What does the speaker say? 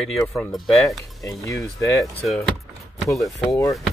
Radio from the back and use that to pull it forward.